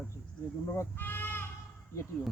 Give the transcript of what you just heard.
ধন্যবাদ।